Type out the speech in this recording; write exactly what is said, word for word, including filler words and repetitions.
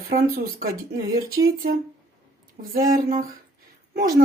Французька гірчиця в зернах. Можна.